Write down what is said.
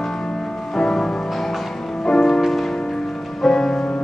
(no speech)